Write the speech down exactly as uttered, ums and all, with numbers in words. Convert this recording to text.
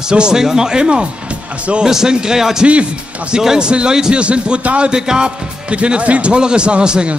Das denkt So, ja. man immer. Ach so. Wir sind kreativ. Ach so. Die ganzen Leute hier sind brutal begabt. Die können viel Ah, ja. tollere Sachen singen.